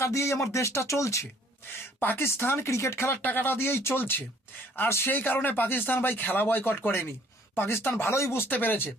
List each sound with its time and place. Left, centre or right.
0.0 s speech: left
2.0 s speech: left
8.4 s speech: left